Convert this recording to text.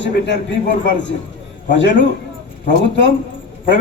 పెట్టారు P4 policy. ప్రజలు, ప్రభుత్వం.